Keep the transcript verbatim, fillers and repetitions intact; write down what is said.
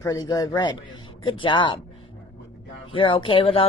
Pretty good red. Good job. You're okay with all